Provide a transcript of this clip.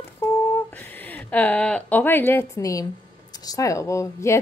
Ovaj ljetni, šta je ovo?